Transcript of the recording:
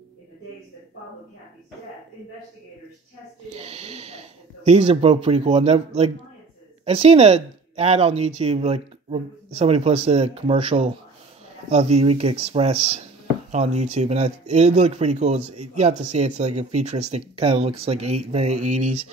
In the days that followed Kathy's death, investigators tested and retested the These are both pretty cool. I never, like, I've seen an ad on YouTube, like somebody posted a commercial of the Eureka Express on YouTube, and it looked pretty cool. You have to see it, it's like a futuristic, kind of looks like very 80s.